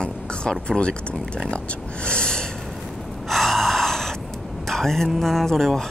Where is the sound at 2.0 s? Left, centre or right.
Centre.